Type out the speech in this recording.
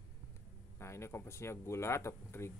Nah, ini komposisinya gula, tepung terigu.